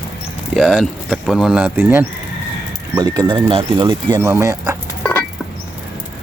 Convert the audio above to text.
Yan, takpan muna natin yan. Balikan na lang natin ulit yan mamaya.